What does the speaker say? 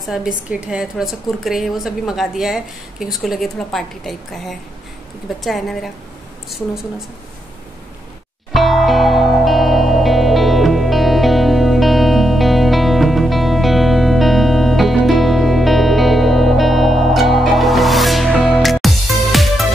सा बिस्किट है, थोड़ा सा कुरकुरे है, वो सब भी मंगा दिया है क्योंकि उसको लगे थोड़ा पार्टी टाइप का है, क्योंकि बच्चा है ना मेरा, सुनो सुनो सा।